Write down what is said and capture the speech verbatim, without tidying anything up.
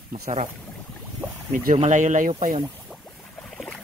Masarap. Medyo malayo-layo pa yon.